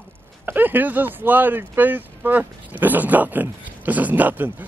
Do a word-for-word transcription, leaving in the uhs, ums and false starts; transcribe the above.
He's just sliding face first. This is nothing. This is nothing.